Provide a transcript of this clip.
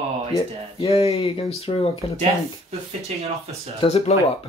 Oh, he's dead. Yay, it goes through. I kill a tank. Death befitting an officer. Does it blow up?